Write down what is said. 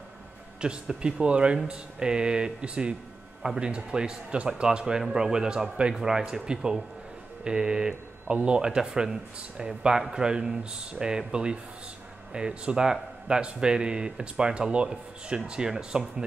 Just the people around. You see, Aberdeen's a place, just like Glasgow, Edinburgh, where there's a big variety of people, a lot of different backgrounds, beliefs. So that's very inspiring to a lot of students here, and it's something that